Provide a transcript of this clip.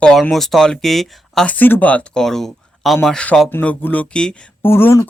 কর্মস্থলকে আশীর্বাদ করো, আমার স্বপ্নগুলোকে পূরণ।